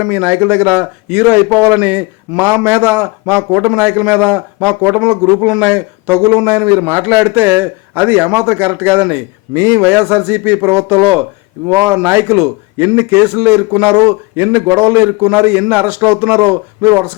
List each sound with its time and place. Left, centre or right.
0.0 s a man's voice: right
7.0 s a man's voice: right
9.6 s speech: right
9.8 s a man's voice: centre
11.7 s a man's voice: right